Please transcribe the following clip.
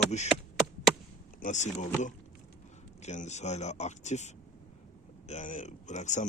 Babuş nasip oldu. Kendisi hala aktif. Yani bıraksam.